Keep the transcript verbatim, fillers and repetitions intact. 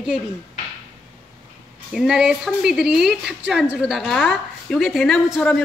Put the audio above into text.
대개비. 옛날에 선비들이 탁주 안주로다가 요게 대나무처럼.